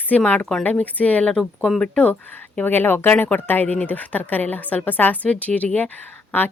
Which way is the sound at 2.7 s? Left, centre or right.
Left.